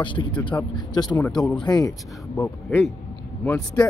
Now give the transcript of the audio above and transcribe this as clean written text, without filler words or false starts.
Take it to the top just to one of Dodo's hands. But hey, one step.